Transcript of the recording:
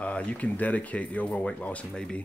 You can dedicate the overall weight loss in maybe